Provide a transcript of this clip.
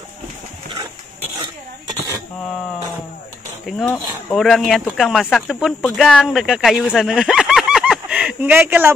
Oh, tengok orang yang tukang masak tu pun pegang dekat kayu sana. Enggai ke.